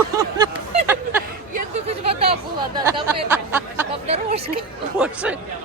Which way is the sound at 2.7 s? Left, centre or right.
Centre.